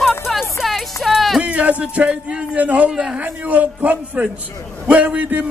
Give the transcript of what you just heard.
Compensation! We as a trade union hold an annual conference where we demand.